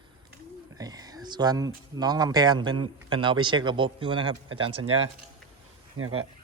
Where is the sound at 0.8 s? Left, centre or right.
Centre.